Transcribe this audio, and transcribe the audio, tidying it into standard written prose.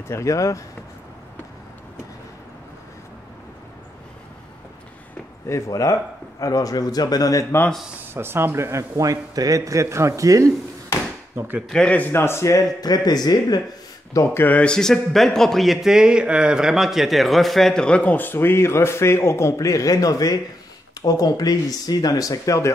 L'intérieur. Et voilà. Alors, je vais vous dire, ben honnêtement, ça semble un coin très, très tranquille. Donc, très résidentiel, très paisible. Donc, si cette belle propriété, vraiment qui a été refaite, reconstruite, refaite au complet, rénovée au complet ici dans le secteur de